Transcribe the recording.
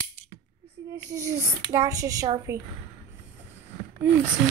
You see, that's just Sharpie.